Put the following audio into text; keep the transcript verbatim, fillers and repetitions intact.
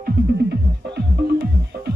(no speech)